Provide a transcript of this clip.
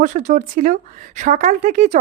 চড়ছিল। সকাল থেকেই।